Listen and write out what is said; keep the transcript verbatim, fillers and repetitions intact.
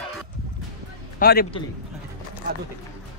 Haide, butelic. Hai, du-te.